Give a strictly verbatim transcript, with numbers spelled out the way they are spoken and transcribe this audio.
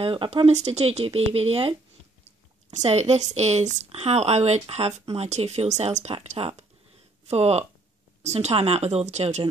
I promised a Jujube video, so this is how I would have my two fuel cells packed up for some time out with all the children.